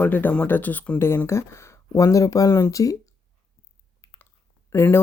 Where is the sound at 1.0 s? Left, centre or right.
Left.